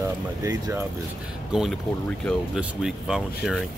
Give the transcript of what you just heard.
My day job is going to Puerto Rico this week, volunteering.